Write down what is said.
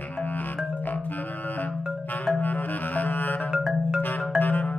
(no speech)